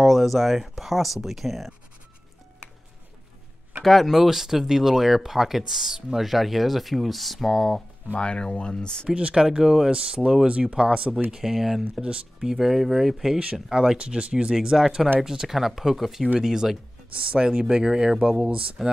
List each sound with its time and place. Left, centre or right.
0.0 s speech: centre
3.8 s speech: centre
8.1 s speech: left
9.3 s speech: centre
9.8 s speech: right
11.3 s speech: centre
11.9 s speech: right
12.4 s speech: centre
13.4 s speech: right
17.1 s speech: right
18.8 s speech: centre